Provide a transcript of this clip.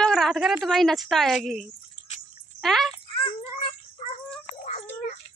लोग रात करे तुम्हारी नचता आएगी हैं?